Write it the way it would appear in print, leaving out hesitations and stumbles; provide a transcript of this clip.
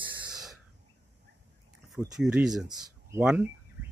For two reasons. One,